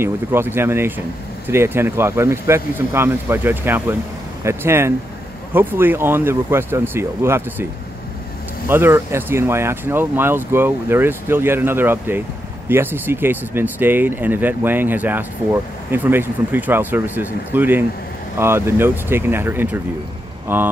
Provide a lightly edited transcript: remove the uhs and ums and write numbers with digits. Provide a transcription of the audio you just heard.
With the cross-examination today at 10 o'clock. But I'm expecting some comments by Judge Kaplan at 10, hopefully on the request to unseal. We'll have to see. Other SDNY action. Oh, Miles Guo, there is still yet another update. The SEC case has been stayed, and Yvette Wang has asked for information from pretrial services, including the notes taken at her interview.